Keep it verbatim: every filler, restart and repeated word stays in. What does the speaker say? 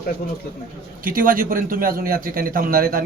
काय फोन उचलत नाही. किती वाजेपर्यंत तुम्ही अजून या ठिकाणी थांबणार आहेत आणि?